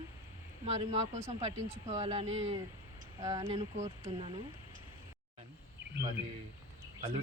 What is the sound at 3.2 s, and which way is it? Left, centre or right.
Speech, centre.